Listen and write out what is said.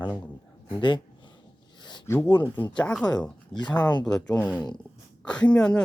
하는 겁니다. 근데 요거는 좀 작아요. 이 상황보다 좀 크면은.